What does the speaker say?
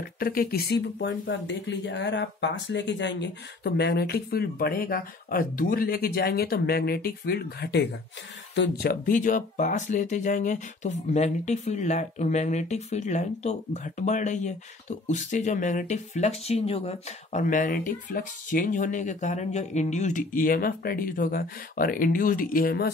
Conductor के किसी भी पॉइंट पर आप देख लीजिए, अगर आप पास लेके जाएंगे तो मैग्नेटिक फील्ड बढ़ेगा और दूर लेके जाएंगे तो मैग्नेटिक फील्ड घटेगा। तो जब भी जो आप पास लेते जाएंगे तो magnetic field line तो घट बढ़ रही है, तो उससे जो magnetic flux change होगा और magnetic flux change होने के कारण जो induced EMF produce होगा और इंड्यूस्ड ईएमएफ।